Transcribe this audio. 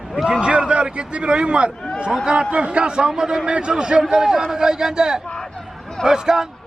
İkinci yarıda hareketli bir oyun var. Sol kanatta Özkan savunma dönmeye çalışıyor. Kaleci Ahmet Aygen'de. Özkan.